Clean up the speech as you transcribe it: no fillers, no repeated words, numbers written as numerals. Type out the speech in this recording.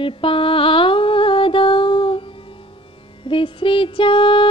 पादौ विसृजामि।